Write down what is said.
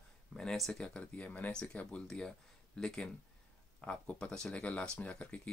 मैंने ऐसे क्या कर दिया, मैंने ऐसे क्या बोल दिया। लेकिन आपको पता चलेगा लास्ट में जाकर के कि।